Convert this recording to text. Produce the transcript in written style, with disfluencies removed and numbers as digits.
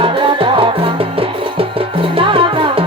না না।